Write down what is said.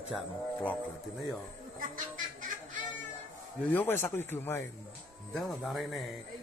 Jak ngeplok berarti ya. Ya ya wis aku gelem main. Ndang ndang rene.